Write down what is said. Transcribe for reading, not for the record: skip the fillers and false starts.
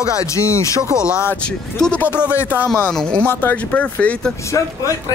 Salgadinho, chocolate, tudo pra aproveitar, mano. Uma tarde perfeita. Champanhe pra